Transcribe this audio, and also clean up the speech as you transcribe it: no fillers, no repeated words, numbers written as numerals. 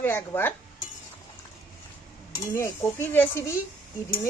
একবার ডিমে কপির রেসিপি কি ডিমের।